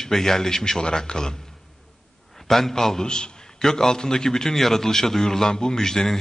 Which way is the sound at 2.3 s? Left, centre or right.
Centre.